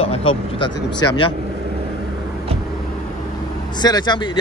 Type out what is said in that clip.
Hay không, chúng ta sẽ cùng xem nhé. Xe được trang bị.